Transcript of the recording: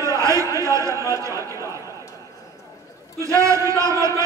ऐक तुझ्या जन्माची हकीकत. तुझे पितामह.